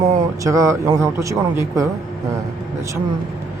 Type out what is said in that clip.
뭐 제가 영상을 또 찍어 놓은 게 있고요. 예, 참.